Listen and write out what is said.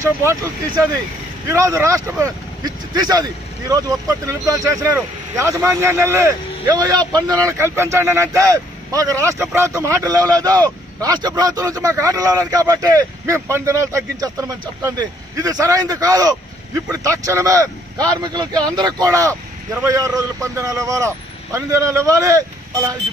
Bottle తీసేది ఈరోజు రాష్ట్ర తీసేది. ఈరోజు ఉత్పత్తి నిలుపుదల చేసినారు. యాజమాన్యాన్ని వెళ్ళి ఏమయ్యా పనిదినాలు కల్పించండి అని అంటే మాకు రాష్ట్ర ప్రభుత్వం ఆర్డర్లు ఇవ్వలేదు, రాష్ట్ర ప్రభుత్వం నుంచి మాకు ఆర్డర్లు ఇవ్వలేదు కాబట్టి మేము పనిదినాలు తగ్గించేస్తున్నామని చెప్తుంది. ఇది సరైనది కాదు. ఇప్పుడు తక్షణమే కార్మికులకి అందరికి కూడా 26 రోజులు పనిదినాలు ఇవ్వాలి, పనిదినాలు ఇవ్వాలి. అలా.